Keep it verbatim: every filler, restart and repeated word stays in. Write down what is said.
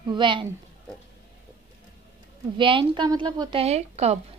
When, when का मतलब होता है कब।